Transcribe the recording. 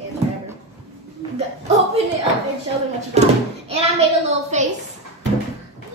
Open it up and show them what you got. And I made a little face.